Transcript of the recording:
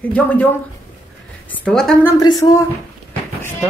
Идем, идем. Что там нам пришло? Что?